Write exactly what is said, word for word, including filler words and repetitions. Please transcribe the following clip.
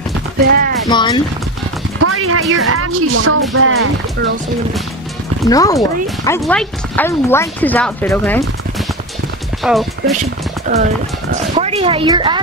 Bad. Mine. Party Hat, you're actually so bad. Or else I'm gonna. No, I liked I liked his outfit. Okay. Oh, I should. Uh, uh, Party Hat, you're actually.